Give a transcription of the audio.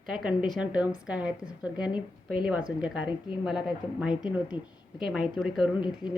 काय condition, terms काय आहेत ते सगळ्यांनी पहिले वाचून घ्या, कारण की मला त्याची माहिती नव्हती. मी काही माहिती एवढी करून घेतली.